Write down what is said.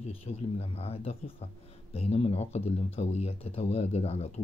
السفلي من الأمعاء الدقيقة، بينما العقد الليمفاوية تتواجد على طول.